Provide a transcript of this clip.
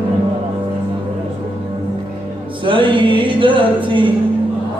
سيدتي.